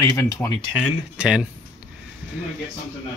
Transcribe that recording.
Even 2010. 10. I'm gonna get something that.